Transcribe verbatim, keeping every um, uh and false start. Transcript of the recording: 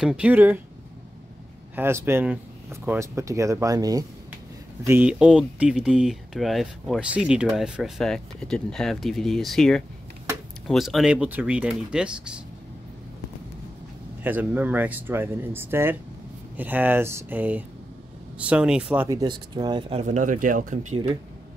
Computer has been, of course, put together by me. The old D V D drive, or C D drive for a fact, it didn't have D V Ds here, was unable to read any discs. It has a Memorex drive in instead. It has a Sony floppy disk drive out of another Dell computer.